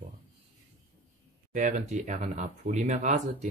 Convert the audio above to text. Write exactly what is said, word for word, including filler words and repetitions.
Vor. Während die R N A-Polymerase den